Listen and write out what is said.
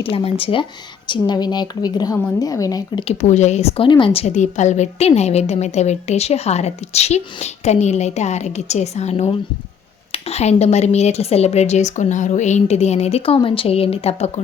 ఇట్లా మంచిగా చిన్న వినాయకుడి విగ్రహం ఉంది. ఆ వినాయకుడికి పూజ చేసుకొని మంచిగా దీపాలు పెట్టి నైవేద్యం అయితే పెట్టేసి హారతి ఇచ్చి ఇంకా నీళ్ళు అయితే ఆరగిచ్చేసాను. అండ్ మరి మీరు ఎట్లా సెలబ్రేట్ చేసుకున్నారు ఏంటిది అనేది కామెంట్ చేయండి తప్పకుండా.